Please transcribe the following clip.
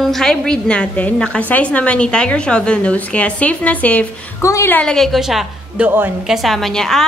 Hybrid natin, naka-size naman ni Tiger Shovel Nose, kaya safe na safe kung ilalagay ko siya doon kasama niya.